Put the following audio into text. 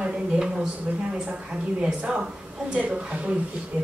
된 내 모습을 향해서 가기 위해서 현재도 가고 있기 때문에.